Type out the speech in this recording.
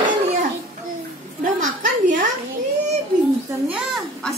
Dia udah makan dia. Ih, pinternya.